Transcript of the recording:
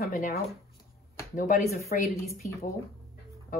Coming out. Nobody's afraid of these people.